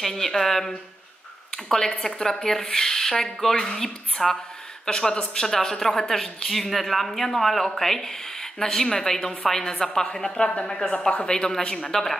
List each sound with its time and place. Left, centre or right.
0.0 s a woman's voice: centre
2.0 s a woman's voice: centre